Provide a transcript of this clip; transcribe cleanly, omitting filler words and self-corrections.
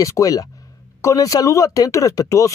Escuela. Con el saludo atento y respetuoso.